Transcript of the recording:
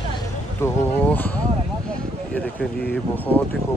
तो ये देखें जी, बहुत ही।